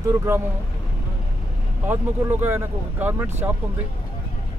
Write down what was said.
గ్రామం ఆత్మకూరులో ఆయనకు గార్మెంట్ షాప్ ఉంది.